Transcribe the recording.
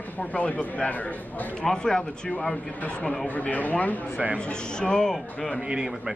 The pork belly, but better. Honestly, out of the two, I would get this one over the other one. Same. This is so good. I'm eating it with my